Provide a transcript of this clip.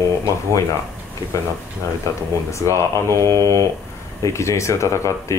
不本意な結果になられたと思うんですが、基準戦を戦って。